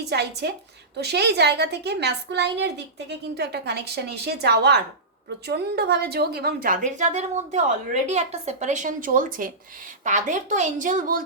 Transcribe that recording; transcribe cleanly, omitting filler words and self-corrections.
চাইছে। তো সেই জায়গা থেকে ম্যাসকুলাইনের দিক থেকে কিন্তু একটা কানেকশন এসে যাওয়ার প্রচণ্ডভাবে যোগ। এবং যাদের যাদের মধ্যে অলরেডি একটা সেপারেশন চলছে তাদের তো এঞ্জেল।